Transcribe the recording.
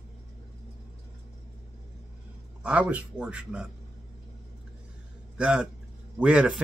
I was fortunate that we had a